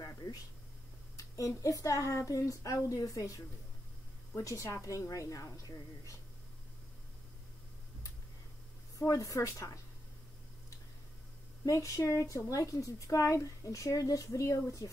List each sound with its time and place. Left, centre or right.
1.1 s a sound: left
1.6 s a woman's voice: left
4.5 s speech: left
8.9 s a woman's voice: left
11.6 s speech: left